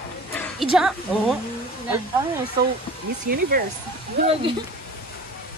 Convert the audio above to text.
Ija. Oo. Oh, so Miss Universe.